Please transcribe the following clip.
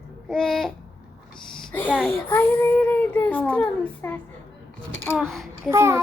Ve Hayır hayır hayır, değiştir onu istersen. Ah, gözüm.